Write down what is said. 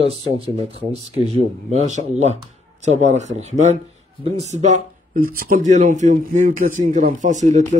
سنتيمتر ونص، كيجيو ما شاء الله تبارك الرحمن. بالنسبة للثقل ديالهم فيهم 32 غرام فاصلة.